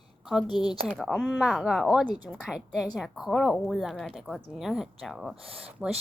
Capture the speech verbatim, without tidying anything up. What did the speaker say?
거기 제가 엄마가 어디 좀 갈 때 제가 걸어 올라가야 되거든요. 살짝 뭐.